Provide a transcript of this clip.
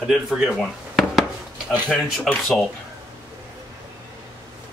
I did forget one. A pinch of salt.